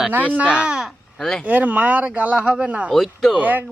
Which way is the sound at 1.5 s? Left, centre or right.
Right.